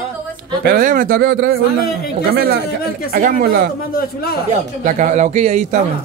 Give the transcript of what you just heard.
Pero déjame tal vez otra vez una, porque hagámosla. La boquilla ahí está.